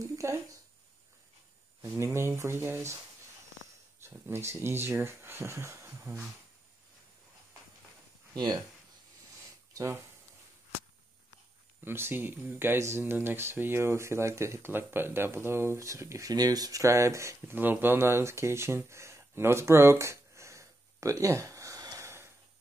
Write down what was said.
You guys. A nickname for you guys, so it makes it easier. Yeah. So I'm gonna see you guys in the next video. If you liked it, hit the like button down below. If you're new, subscribe, hit the little bell notification. I know it's broke, but yeah.